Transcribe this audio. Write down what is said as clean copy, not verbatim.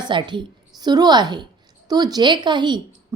साठी सुरू आहे. तू जे काही.